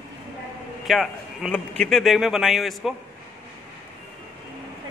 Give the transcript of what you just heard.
क्या मतलब कितने देर में बनाई हो इसको?